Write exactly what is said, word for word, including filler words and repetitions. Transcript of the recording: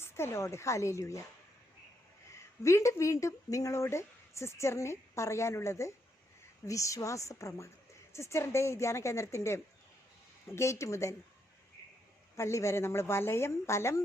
The Lord, hallelujah. വീണ്ടും വീണ്ടും നിങ്ങളോട് സിസ്റ്ററിന് പറയാനുള്ളത് വിശ്വാസ പ്രമാണം. സിസ്റ്ററിന്റെ ധ്യാന കേന്ദ്രത്തിന്റെ ഗേറ്റ് മുതൽ പള്ളി വരെ നമ്മൾ വലയം വലം.